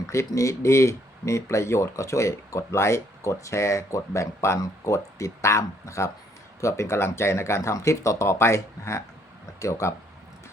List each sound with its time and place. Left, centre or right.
0.3 s speech: left